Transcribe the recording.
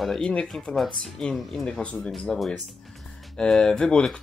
Parę innych informacji, innych osób, więc znowu jest wybór.